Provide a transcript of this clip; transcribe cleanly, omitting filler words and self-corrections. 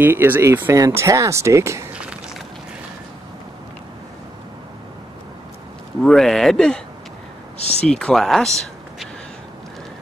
Is a fantastic red C-Class.